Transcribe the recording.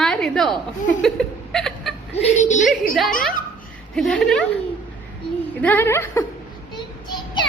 ആരിതോ? ഇതാരാ? ഇതാരാ? ഇതാരാ?